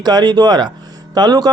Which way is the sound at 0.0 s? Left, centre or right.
Right.